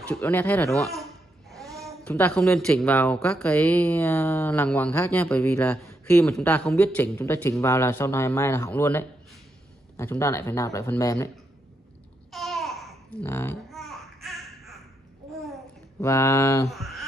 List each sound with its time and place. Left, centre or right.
0.1 s speech: centre
0.9 s babbling: centre
1.9 s speech: centre
12.3 s babbling: centre